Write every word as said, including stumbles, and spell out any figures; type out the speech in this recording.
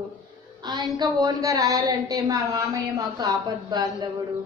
ఇంకా ఓన్గా రాయాలంటే మా మామయ్య మాకు ఆపద్బాంధవుడు.